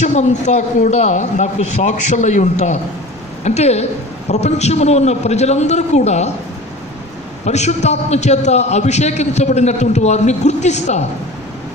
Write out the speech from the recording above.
ప్రపంచమంతా కూడా నాకు సాక్షులై ఉంటారు. అంటే ప్రపంచంలో ఉన్న ప్రజలందరూ కూడా పరిశుద్ధాత్మ చేత అభిషేకించబడినటువంటి వారిని గుర్తిస్తారు.